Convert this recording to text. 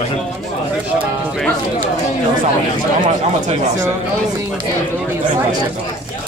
I'm gonna tell you what I said.